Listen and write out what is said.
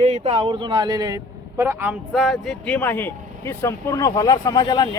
ते इथं आवर्जून आलेले आहेत. पर आमचा जे टीम आहे ही संपूर्ण होलार समाजाला.